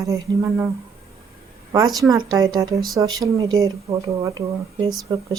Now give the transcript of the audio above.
ನಿಮ್ಮನ್ನು ವಾಚ್ ಮಾಡ್ತಾ ಇದ್ದಾರೆ. ಸೋಷಿಯಲ್ ಮೀಡಿಯಾ ಇರ್ಬೋದು, ಅದು ಫೇಸ್ಬುಕ್.